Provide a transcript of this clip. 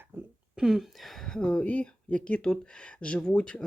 І які тут живуть.